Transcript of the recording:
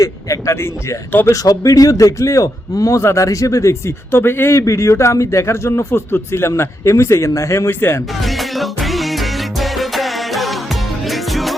একটা দিন যায়। তবে সব ভিডিও দেখলেও মজাদার হিসেবে দেখছি, তবে এই ভিডিওটা আমি দেখার জন্য প্রস্তুত ছিলাম না। এমুইছেন না হেমুইছেন।